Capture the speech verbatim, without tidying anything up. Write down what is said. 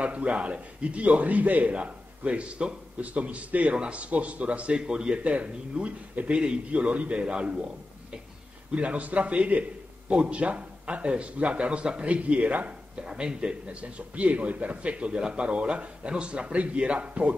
Soprannaturale. Il Dio rivela questo, questo mistero nascosto da secoli eterni in lui, ebbene il Dio lo rivela all'uomo. Ecco. Quindi la nostra fede poggia, eh, scusate, la nostra preghiera, veramente nel senso pieno e perfetto della parola, la nostra preghiera poggia.